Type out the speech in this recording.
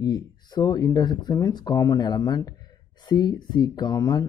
E. So intersection means common element, C, C common.